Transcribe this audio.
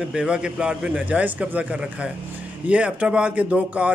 बेवा के प्लाट पे नाजायज़ कब्ज़ा कर रखा है। ये एबटाबाद के दो कार।